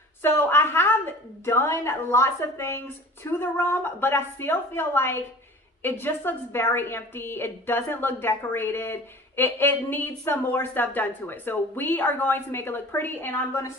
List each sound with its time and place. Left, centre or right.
0.2 s a woman's voice: left